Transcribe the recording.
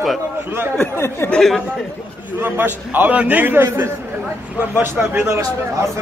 Şuradan baş... Abi ne güzel. Şuradan başla vedalaşma.